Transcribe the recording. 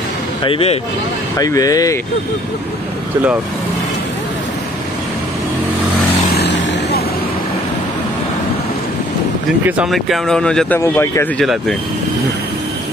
Highway highway चलो आप। जिनके सामने कैमरा ऑन हो जाता है वो बाइक कैसे चलाते हैं।